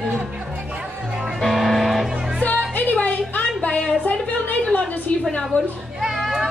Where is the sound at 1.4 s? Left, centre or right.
Centre.